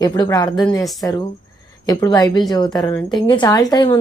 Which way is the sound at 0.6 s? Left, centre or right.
Centre.